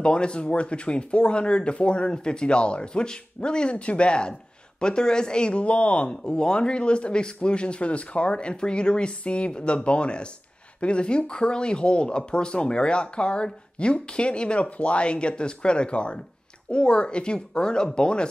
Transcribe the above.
Bonus is worth between $400 to $450, which really isn't too bad. But there is a long laundry list of exclusions for this card and for you to receive the bonus. Because if you currently hold a personal Marriott card, you can't even apply and get this credit card. Or if you've earned a bonus